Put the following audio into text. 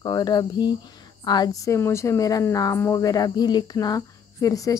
और अभी आज से मुझे मेरा नाम वगैरह भी लिखना फिर से।